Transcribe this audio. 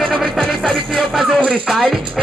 No freestyle sabe que eu faço o freestyle.